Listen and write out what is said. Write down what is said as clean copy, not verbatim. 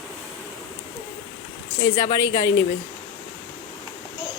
এই যাবারই গাড়ি নেবে।